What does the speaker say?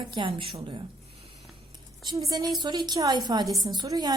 Gelmiş oluyor. Şimdi bize neyi soruyor? 2A ifadesini soruyor. Yani